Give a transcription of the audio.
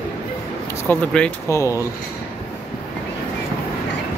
It's called the Great Hall.